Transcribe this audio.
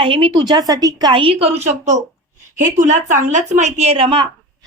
आहे. मी तुझ्यासाठी काहीही करू शकतो हे तुला चांगलंच माहिती आहे रमा.